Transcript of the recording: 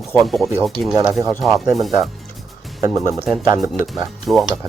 คนปกติเขากินกันนะที่เขาชอบเส้นมันจะ เป็นเหมือนเส้นจันทร์หนึบๆนะลวกแบบ